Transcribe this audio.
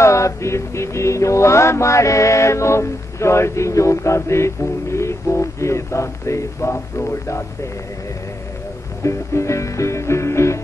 Vestidinho amarelo, Jorginho casei comigo, que dancei sua flor da terra.